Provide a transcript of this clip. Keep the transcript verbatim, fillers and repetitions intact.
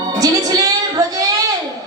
যিনি ছিলেন ব্রজের।